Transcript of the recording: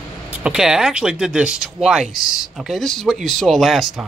Okay, I actually did this twice. Okay, this is what you saw last time.